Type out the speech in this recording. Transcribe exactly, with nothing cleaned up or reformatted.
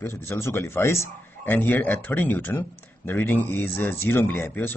So this also qualifies. And here at thirty Newton, the reading is uh, zero milliampere. So